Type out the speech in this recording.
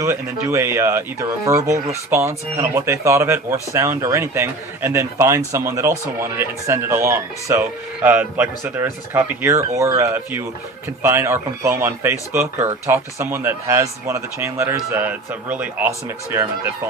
It and then do a either a verbal response of kind of what they thought of it, or sound or anything, and then find someone that also wanted it and send it along. So, like we said, there is this copy here, or if you can find Arkham Foam on Facebook or talk to someone that has one of the chain letters, it's a really awesome experiment that Foam